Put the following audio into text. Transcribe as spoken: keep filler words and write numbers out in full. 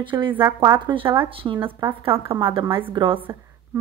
Utilizar quatro gelatinas para ficar uma camada mais grossa.